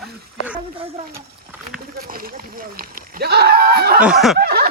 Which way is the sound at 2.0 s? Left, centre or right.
Right.